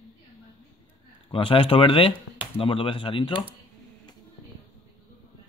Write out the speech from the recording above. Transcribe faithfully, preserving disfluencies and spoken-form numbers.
Cuando sale esto verde, damos dos veces al intro.